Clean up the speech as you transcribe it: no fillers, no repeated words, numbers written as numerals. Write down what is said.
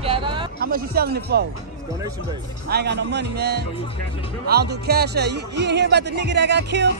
How much you selling it for? It's donation based. I ain't got no money, man. You don't use Cash App? I don't do Cash App. You didn't hear about the nigga that got killed?